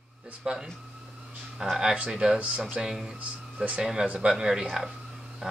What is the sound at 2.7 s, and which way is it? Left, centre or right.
Speech, centre.